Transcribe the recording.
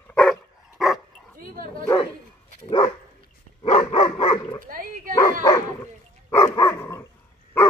जी बरदा जी। लई गया।